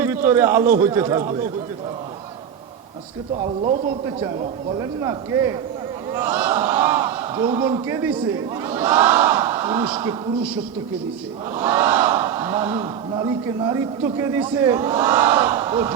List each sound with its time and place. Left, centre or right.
0.0 s a man's voice: centre
3.4 s a man's voice: centre
4.8 s a man's voice: centre
11.5 s speech: centre